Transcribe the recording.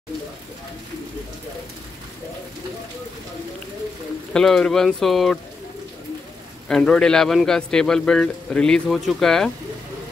Hello everyone, so Android 11 का stable build release हो चुका है।